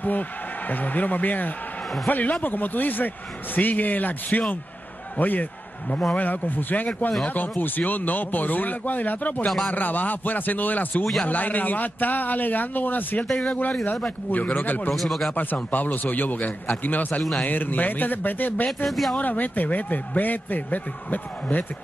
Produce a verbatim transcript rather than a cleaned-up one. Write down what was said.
Que se tiro más bien a Félix López, como tú dices, sigue la acción. Oye, vamos a ver la confusión en el cuadrilátero. No, confusión, no, por un el cuadrilátero porque Barrabás afuera haciendo de la suya. Bueno, Barrabás está alegando una cierta irregularidad. Yo creo que el próximo que va para San Pablo soy yo, porque aquí me va a salir una hernia. Vete, vete, vete desde ahora, vete, vete, vete, vete, vete, vete.